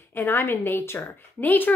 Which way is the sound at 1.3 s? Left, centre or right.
Left.